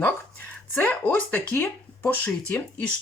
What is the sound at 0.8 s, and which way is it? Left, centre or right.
Speech, left.